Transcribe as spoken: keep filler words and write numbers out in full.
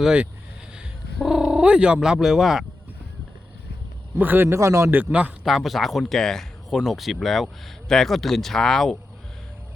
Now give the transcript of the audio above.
ย โอ้ยยอมรับเลยว่า เมื่อคืนก็นอนดึกเนาะตามภาษาคนแก่คนหกสิบแล้ว แต่ก็ตื่นเช้า